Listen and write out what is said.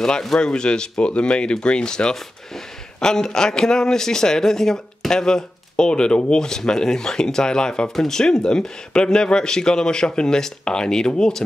They're like roses, but they're made of green stuff. And I can honestly say, I don't think I've ever ordered a watermelon in my entire life. I've consumed them, but I've never actually gone on my shopping list, I need a watermelon.